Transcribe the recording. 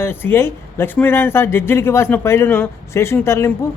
CI Lakshminarayana sir జడ్జీలకి ఇవ్వాల్సిన ఫైలును station తరలింపు.